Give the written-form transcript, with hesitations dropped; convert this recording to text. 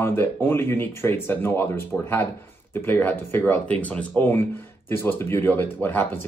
One of the only unique traits that no other sport had. The player had to figure out things on his own. This was the beauty of it. What happens